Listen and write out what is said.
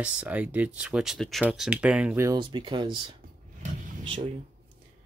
Yes, I did switch the trucks and bearing wheels because, let me show you.